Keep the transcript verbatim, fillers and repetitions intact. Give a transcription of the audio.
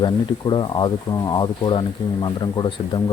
ఇవన్నిటి కూడా ఆదుకో ఆదుకోవడానికి మేమందరం కూడా సిద్ధంగా.